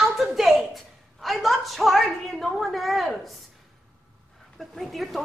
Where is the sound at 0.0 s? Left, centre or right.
Centre.